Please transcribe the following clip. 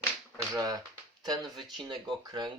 że ten wycinek okręgu.